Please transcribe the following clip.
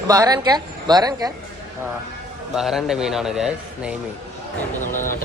Bahrain കേ, Bahrain കേ. ആ, ബഹ്റൈന്റെ മീനാണ് ഗൈസ്, നെയ്മീൻ. നമ്മുടെ നാട്ടിൽ.